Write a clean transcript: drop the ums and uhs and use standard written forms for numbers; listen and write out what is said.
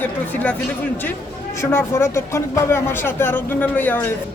একটু চিল্লাচিল্লি শুনছি, শোনার পরে তাৎক্ষণিকভাবে আমার সাথে আরেকজনের লইয়া হয়েছে।